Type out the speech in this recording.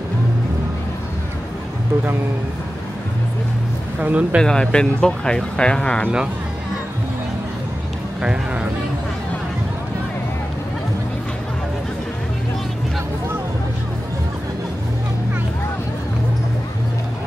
ดูทางนู้นเป็นอะไรเป็นพวกขายอาหารเนาะ ขายอาหาร